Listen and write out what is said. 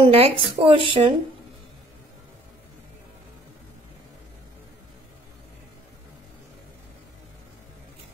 Next question.